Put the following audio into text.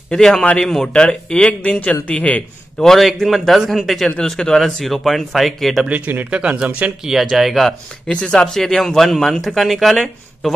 यदि हमारी मोटर एक दिन चलती है और एक दिन में 10 घंटे चलते हैं तो उसके द्वारा 0.5 kWh unit का कंजम्पशन किया जाएगा। इस हिसाब से यदि हम 1 मंथ का निकालें तो।